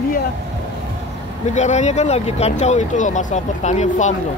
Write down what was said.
Dia negaranya kan lagi kacau itu loh, masalah pertanian farm loh.